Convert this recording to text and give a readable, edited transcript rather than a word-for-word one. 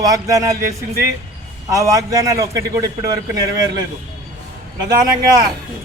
వాగ్దానాలు చేసింది. ఆ వాగ్దానాలు ఒక్కటి కూడా ఇప్పటి వరకు నెరవేరలేదు. ప్రధానంగా